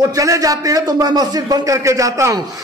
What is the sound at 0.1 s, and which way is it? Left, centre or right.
Speech, right.